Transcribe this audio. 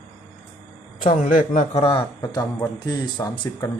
ช่องเลขนาคราชประจำวันที่ 30 กัน